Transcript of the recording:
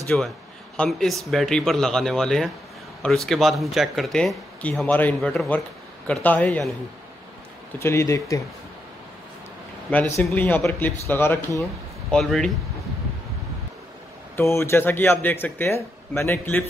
जो है हम इस बैटरी पर लगाने वाले हैं और उसके बाद हम चेक करते हैं कि हमारा इन्वर्टर वर्क करता है या नहीं। तो चलिए देखते हैं। मैंने सिंपली यहाँ पर क्लिप्स लगा रखी हैं ऑलरेडी। तो जैसा कि आप देख सकते हैं मैंने क्लिप्स